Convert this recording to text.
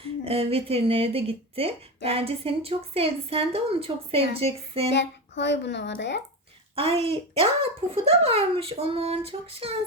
Veterinere de gitti. Bence seni çok sevdi. Sen de onu çok seveceksin. Gel koy bunu odaya. Ay, ya pufu da varmış onun. Çok şanslı.